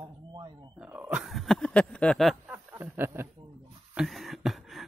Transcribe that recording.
Semua itu.